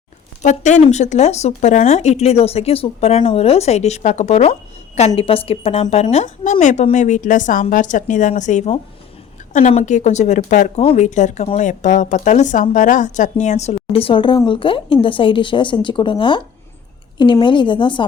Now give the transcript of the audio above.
10 நிமிஷத்தில் சூப்பரான இட்லி தோசைக்கு சூப்பரான ஒரு சைட் டிஷ் பார்க்க போகிறோம். கண்டிப்பாக ஸ்கிப் பண்ணாமல் பாருங்கள். நம்ம எப்போவுமே வீட்டில் சாம்பார் சட்னி தாங்க செய்வோம். நமக்கே கொஞ்சம் வெறுப்பாக இருக்கும். வீட்டில் இருக்கவங்களும் எப்போ பார்த்தாலும் சாம்பாரா சட்னியான்னு சொல்லி அப்படி சொல்கிறவங்களுக்கு இந்த சைட் டிஷ்ஷை செஞ்சு கொடுங்க. இனிமேல் இதை தான்.